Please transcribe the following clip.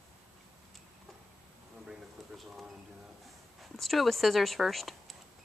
I'm gonna bring the clippers along and do that. Let's do it with scissors first.